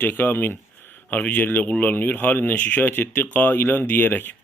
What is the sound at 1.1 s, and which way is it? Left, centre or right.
Speech, left.